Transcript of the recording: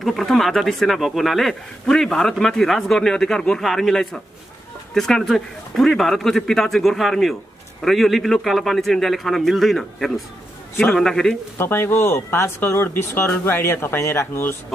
प्रथम आजादी सेना भएको हुनाले पुरै भारतमाथि राज गर्ने अधिकार गोर्खा आर्मीलाई छ। त्यसकारण चाहिँ पुरै भारतको चाहिँ पिता चाहिँ गोर्खा आर्मी हो र यो लिपुलेख कालापानी चाहिँ इन्डियाले खान मिल्दैन। हेर्नुहोस्, किन भन्दाखेरि तपाईँको 5 करोड 20 करोडको आइडिया तपाईँ नै राख्नुहोस्।